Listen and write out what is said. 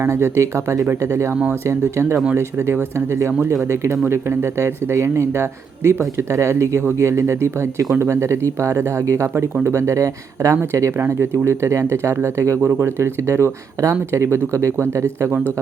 ಪ್ರಾಣಜ್ಯೋತಿ. ಕಪಾಲಿ ಬೆಟ್ಟದಲ್ಲಿ ಅಮಾವಾಸ್ಯೆಯಂದು ಚಂದ್ರಮೌಳೇಶ್ವರ ದೇವಸ್ಥಾನದಲ್ಲಿ ಅಮೂಲ್ಯವಾದ ಗಿಡಮೂಲಿಕೆಗಳಿಂದ ತಯಾರಿಸಿದ ಎಣ್ಣೆಯಿಂದ ದೀಪ ಹಚ್ಚುತ್ತಾರೆ. ಅಲ್ಲಿಗೆ ಹೋಗಿ ಅಲ್ಲಿಂದ ದೀಪ ಹಚ್ಚಿಕೊಂಡು ಬಂದರೆ, ದೀಪ ಆರದ ಹಾಗೆ ಕಾಪಾಡಿಕೊಂಡು ಬಂದರೆ ರಾಮಾಚಾರಿಯ ಪ್ರಾಣಜ್ಯೋತಿ ಉಳಿಯುತ್ತದೆ ಅಂತ ಚಾರುಲತೆಗೆ ಗುರುಗಳು ತಿಳಿಸಿದ್ದರು. ರಾಮಾಚಾರಿ ಬದುಕಬೇಕು ಅಂತ ರಿಸ್ಕ್ ತಗೊಂಡು.